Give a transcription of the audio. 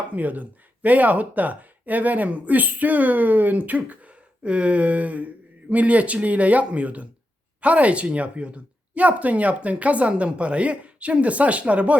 Yapmıyordun. Veyahut da efendim üstün Türk milliyetçiliğiyle yapmıyordun. Para için yapıyordun. Yaptın yaptın, kazandın parayı. Şimdi saçları boş.